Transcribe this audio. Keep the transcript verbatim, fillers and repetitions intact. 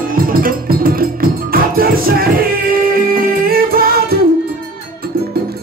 Abdul Sharifatu.